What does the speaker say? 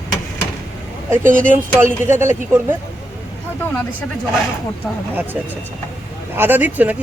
আর কেউ যদি এরকম স্টল নিতে চায় তাহলে কি করবে? হয়তো ওনাদের সাথে যোগাযোগ করতে হবে। আচ্ছা আচ্ছা আচ্ছা। আদা দিচ্ছ নাকি?